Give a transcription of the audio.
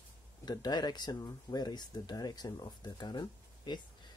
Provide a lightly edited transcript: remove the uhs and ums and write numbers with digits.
The direction, where is the direction of the current is.